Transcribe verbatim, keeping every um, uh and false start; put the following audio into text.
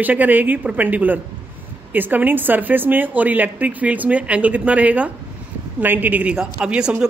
हमेशा क्या रहेगी? परपेंडिकुलर। इसका मीनिंग सरफेस में और इलेक्ट्रिक फील्ड्स में एंगल कितना रहेगा? नब्बे डिग्री का। अब ये समझो।